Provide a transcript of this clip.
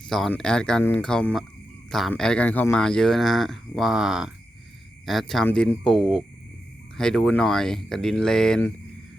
สอนแอดกันเข้ามาถามแอดกันเข้ามาเยอะนะฮะว่า แอดชำดินปลูก ให้ดูหน่อยกับดินเลน